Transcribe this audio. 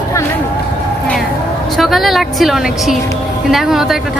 হ্যাঁ, সকালে লাগছিল অনেক শীত, কিন্তু এখন অত একটা।